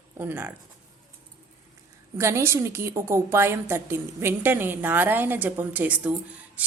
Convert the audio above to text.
ఉన్నాడు. గణేశునికి ఒక ఉపాయం తట్టింది. వెంటనే నారాయణ జపం చేస్తూ.